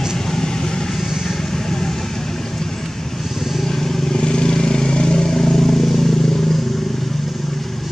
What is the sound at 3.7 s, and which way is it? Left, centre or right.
Vehicle, centre.